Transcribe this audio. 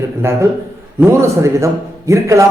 இருக்கின்றார்கள். 100% இருக்கலாம்.